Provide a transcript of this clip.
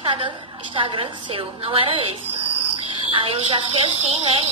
Instagram seu, não era esse. Aí eu já fiquei assim, né?